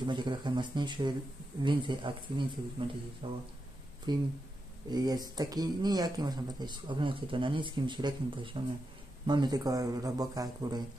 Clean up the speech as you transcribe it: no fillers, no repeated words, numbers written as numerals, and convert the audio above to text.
Będzie trochę mocniejszy, więcej akcji, więcej będzie się działo. Film jest taki nijaki, można powiedzieć, oglądacie to na niskim, średnim poziomie. Mamy tylko Roboka, który